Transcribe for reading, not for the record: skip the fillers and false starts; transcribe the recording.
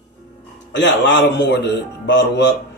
I got a lot of more to bottle up.